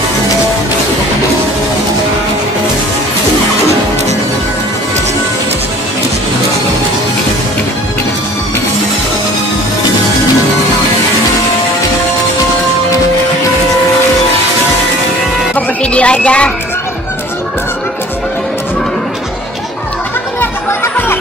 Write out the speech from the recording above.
Fokus video aja.